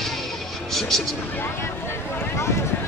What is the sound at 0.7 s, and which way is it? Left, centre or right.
Speech, centre.